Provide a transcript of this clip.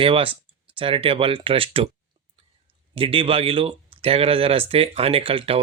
ಸೇವಾ charitable trust, ದಿಡ್ಡಿಬಾಗಿಲು, Tyagaraja ರಸ್ತೆ, Anekal town.